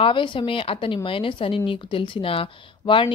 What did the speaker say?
ఆవేశమే అతని మైనస్ అని నీకు తెలిసినా వాడిని.